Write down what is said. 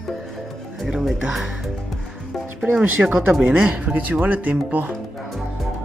La grovetta. Speriamo sia cotta bene, perché ci vuole tempo.